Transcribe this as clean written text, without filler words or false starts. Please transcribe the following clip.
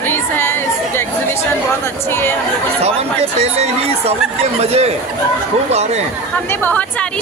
है, इस एग्जीबिशन बहुत अच्छी है। हम लोगों ने सावन के पहले ही सावन के मजे खूब आ रहे हैं। हमने बहुत सारी।